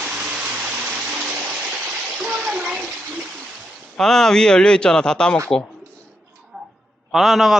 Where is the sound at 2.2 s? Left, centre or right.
Centre.